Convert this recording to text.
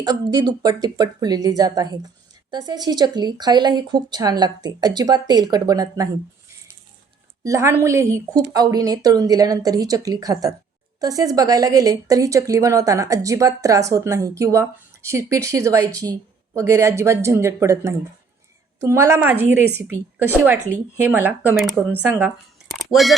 अगदी दुप्पट तिप्पट फुललेली जात आहे. तसेच ही चकली खायलाही खूप छान लागते, अजिबात तेलकट बनत नाही. लहान मुलेही खूप आवडीने तळून दिल्यानंतर ही चकली खातात. तसेच बघायला गेले तर ही चकली बनवताना अजिबात त्रास होत नाही किंवा पीठ शिजवायची वगैरे अजिबात झंझट पडत नाही. तुम्हाला माझी ही रेसिपी कशी वाटली हे मला कमेंट करून सांगा व जर